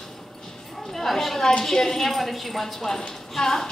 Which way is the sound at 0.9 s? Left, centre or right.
Centre.